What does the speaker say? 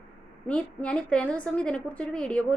ഞാൻ ഇത്രയും ദിവസം ഇതിനെക്കുറിച്ചൊരു വീഡിയോ പോലും